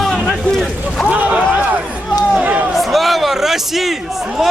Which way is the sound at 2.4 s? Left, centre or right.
Right.